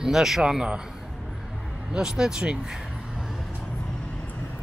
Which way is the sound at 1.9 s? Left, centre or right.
Centre.